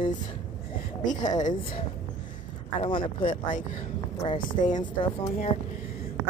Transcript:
Because I don't want to put like where I stay and stuff on here.